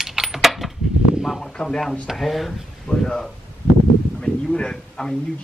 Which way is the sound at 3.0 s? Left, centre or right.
Centre.